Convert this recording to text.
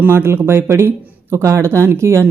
మాటలకు భయపడి ఒక ఆడదానికి.